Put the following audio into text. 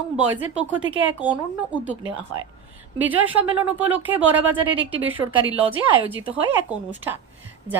বয়েজের পক্ষ থেকে এক অনন্য উদ্যোগ নেওয়া হয়। বিজয় সম্মেলন উপলক্ষে বরাবাজারের একটি বেসরকারি লজে আয়োজিত হয় এক অনুষ্ঠান, যা